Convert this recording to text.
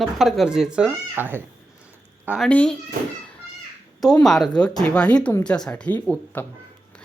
फार गरजेचं आहे आणि तो मार्ग केव्हाही तुमच्यासाठी उत्तम.